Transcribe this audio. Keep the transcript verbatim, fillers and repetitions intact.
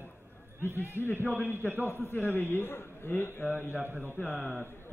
Difficile. Et puis en deux mille quatorze, tout s'est réveillé et euh, il a présenté un